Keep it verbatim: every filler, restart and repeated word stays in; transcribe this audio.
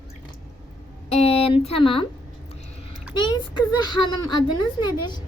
Ee, tamam. Deniz Kızı Hanım, adınız nedir?